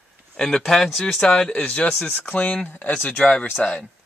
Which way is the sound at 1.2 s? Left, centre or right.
Centre.